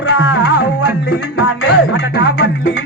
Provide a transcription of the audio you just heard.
வள்ளி மானே அடடா வள்ளி.